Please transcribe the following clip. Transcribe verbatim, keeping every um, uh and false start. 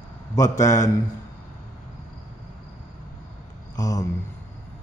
But then, um,